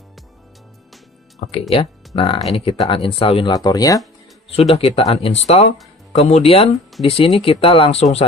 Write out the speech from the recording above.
Oke ya. Nah, ini kita uninstall Winlatornya. Sudah kita uninstall. Kemudian di sini kita langsung saja.